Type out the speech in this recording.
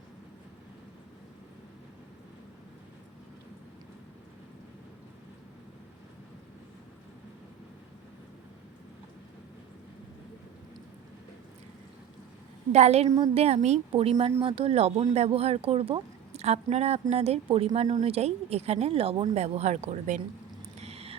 ডালের মধ্যে আমি পরিমাণ মতো লবণ ব্যবহার করব। আপনারা আপনাদের পরিমাণ অনুযায়ী এখানে লবণ ব্যবহার করবেন।